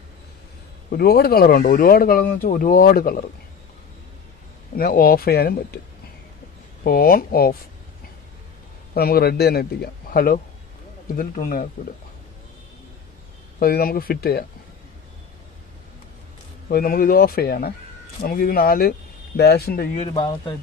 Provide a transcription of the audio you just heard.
ഒരുപാട് കളറുണ്ട്. ഒരുപാട് കളർ എന്ന് വെച്ചാൽ ഒരുപാട് കളർ. പിന്നെ ഓഫ് ചെയ്യാനും പറ്റും. On off. അപ്പോൾ നമുക്ക് റെഡ് തന്നെ എത്തിക്കാം. ഹലോ, ഇതിൽ തുണി ആക്കൂല. അപ്പോൾ ഇത് നമുക്ക് ഫിറ്റ് ചെയ്യാം. അപ്പോൾ നമുക്കിത് ഓഫ് ചെയ്യാണേ. നമുക്കിത് 4 ഡാഷിന്റെ ഈ ഒരു ഭാഗത്തായിട്ട്.